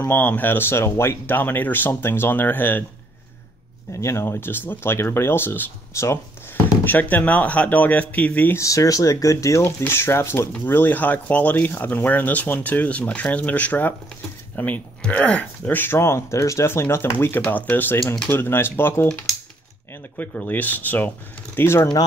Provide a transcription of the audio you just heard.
Mom had a set of white Dominator somethings on their head. And, you know, it just looked like everybody else's. So, check them out, HotDogFPV. Seriously, a good deal. These straps look really high quality. I've been wearing this one too. This is my transmitter strap. I mean, they're strong. There's definitely nothing weak about this. They even included the nice buckle and the quick release. So, these are not